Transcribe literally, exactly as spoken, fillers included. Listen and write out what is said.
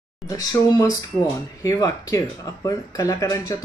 The show must go on हे वाक्य आपण कलाकारांच्या.